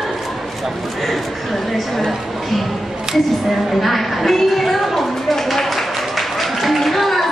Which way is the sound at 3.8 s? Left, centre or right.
Centre.